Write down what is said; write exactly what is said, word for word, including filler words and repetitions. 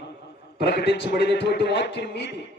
ప్రకటించబడినటువంటి వాక్యం మీది.